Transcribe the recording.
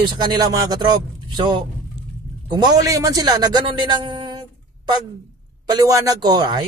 Sa kanila, mga katrop. So, kung mahuli man sila na ganun din ang pagpaliwanag ko, ay.